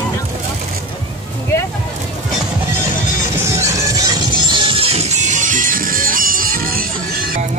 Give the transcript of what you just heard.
Nggih.